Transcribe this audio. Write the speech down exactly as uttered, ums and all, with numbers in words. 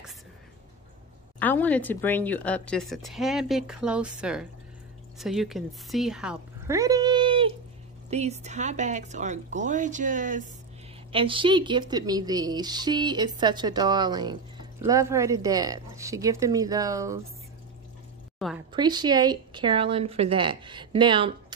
I wanted to bring you up just a tad bit closer so you can see how pretty these tie backs are. Gorgeous. And she gifted me these. She is such a darling. Love her to death. She gifted me those. So I appreciate Carolyn for that. Now,